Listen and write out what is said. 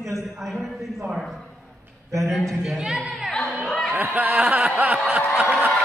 Because I heard things are better together.